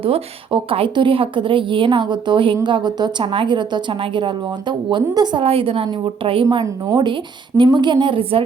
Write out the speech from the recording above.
ಓ, ಕಾಯಿ ತುರಿ ಹಾಕಿದ್ರೆ ಏನಾಗುತ್ತೋ, ಹೆಂಗಾಗುತ್ತೋ, ಚೆನ್ನಾಗಿರುತ್ತೋ ಚೆನ್ನಾಗಿರಲ್ವೋ ಅಂತ ಒಂದು ಸಲ ಇದನ್ನು ನೀವು ಟ್ರೈ ಮಾಡಿ ನೋಡಿ, ನಿಮಗೇನೆ ರಿಸಲ್ಟ್.